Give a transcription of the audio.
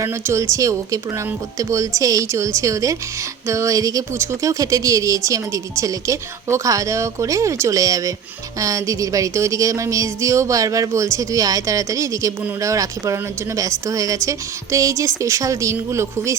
চলছে, ওকে প্রণাম করতে বলছে, এই চলছে ওদের। তো এদিকে পুচকুকেও খেতে দিয়ে দিয়েছি, আমার দিদির ছেলেকে, ও খাওয়া দাওয়া করে চলে যাবে দিদির বাড়িতে। ওইদিকে আমার মেজদিও বারবার বলছে তুই আয় তাড়াতাড়ি। এদিকে বুনুরাও রাখি পরানোর জন্য ব্যস্ত হয়ে গেছে। তো এই যে স্পেশাল দিনগুলো খুবই।